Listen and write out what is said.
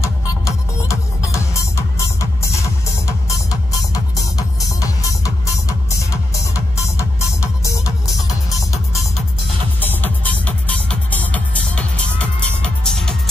(no speech)